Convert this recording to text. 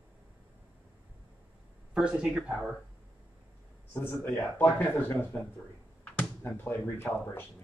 First, I take your power. So this is, yeah, Black Panther's going to spend 3 and play Recalibration.